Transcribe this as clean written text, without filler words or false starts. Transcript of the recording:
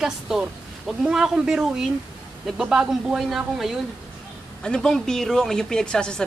Castor, wag mo nga akong biruin. Nagbabagong buhay na ako ngayon. Ano bang biro ang iyong pinagsasasabi?